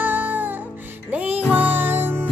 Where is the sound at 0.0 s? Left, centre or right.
Right.